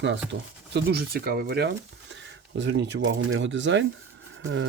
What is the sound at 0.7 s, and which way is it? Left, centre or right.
Speech, right.